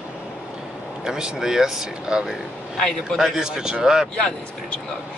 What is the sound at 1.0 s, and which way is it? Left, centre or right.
Speech, centre.